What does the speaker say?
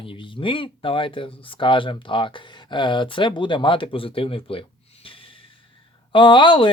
Війни, давайте скажемо так, це буде мати позитивний вплив. Але